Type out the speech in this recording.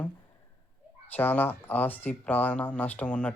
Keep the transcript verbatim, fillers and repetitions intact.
చాలా ఆస్తి ప్రాణ నష్టం ఉన్నట్టు.